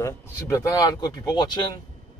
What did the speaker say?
She better hard because people watching.